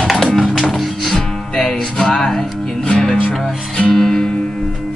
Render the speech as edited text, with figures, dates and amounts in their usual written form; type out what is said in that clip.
That is why you never trust.